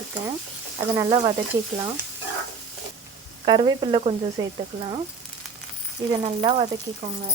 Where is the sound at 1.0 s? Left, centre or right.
Centre.